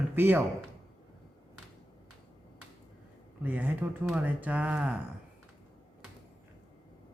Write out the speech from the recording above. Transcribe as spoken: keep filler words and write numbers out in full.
เปรี้ยว เกลี่ยให้ทั่วๆเลยจ้า